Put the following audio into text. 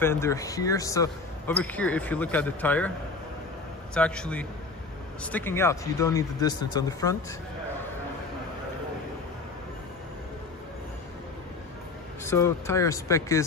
Fender here. So over here, if you look at the tire, it's actually sticking out. You don't need the distance on the front. So tire spec is